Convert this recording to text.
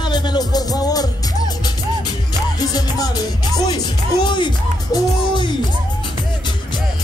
Grábemelo, por favor. Dice mi madre. ¡Uy, uy, uy!